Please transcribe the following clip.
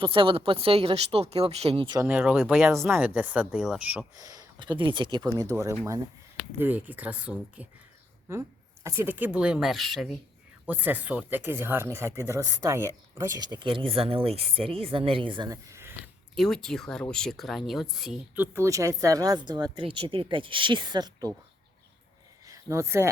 То це по цій рештовці взагалі нічого не роби, бо я знаю, де садила що. Ось подивіться, які помідори в мене. Диви, які красуньки. М? А ці такі були мершеві. Оце сорт якийсь гарний, хай підростає. Бачиш, таке різане листя, різане, різане. І оті хороші крайні, оці. Тут, виходить, раз, два, три, чотири, п'ять, шість сортів. Ну, оце.